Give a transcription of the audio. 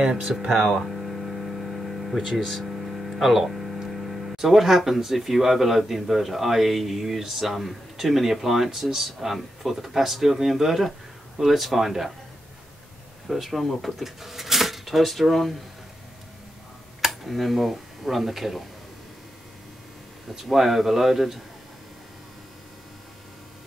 Amps of power, which is a lot. So what happens if you overload the inverter, that is you use too many appliances for the capacity of the inverter? Well, let's find out. First one, we'll put the toaster on and then we'll run the kettle. That's way overloaded.